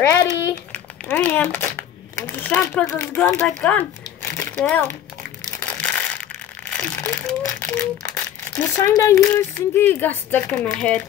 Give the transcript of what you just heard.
Ready? I am. I'm just trying to put this gun back on. Hell. The song that you were singing got stuck in my head.